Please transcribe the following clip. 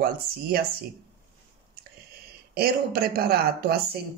Qualsiasi. Ero preparato a sentire.